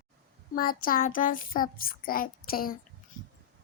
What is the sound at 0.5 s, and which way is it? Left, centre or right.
A child's voice, left.